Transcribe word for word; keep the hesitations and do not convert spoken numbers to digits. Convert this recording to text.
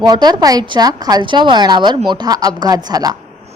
Water पाईपच्या खालच्या वळणावर मोठा अपघात झाला.